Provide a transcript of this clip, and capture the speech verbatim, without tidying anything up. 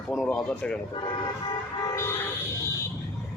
পনেরো হাজার টাকার মতো পড়বে।